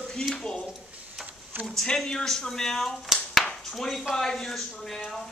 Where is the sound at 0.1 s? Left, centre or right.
Centre.